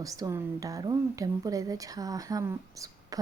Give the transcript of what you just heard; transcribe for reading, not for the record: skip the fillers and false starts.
వస్తూ ఉంటారు. టెంపుల్ అయితే చాలా సూపర్.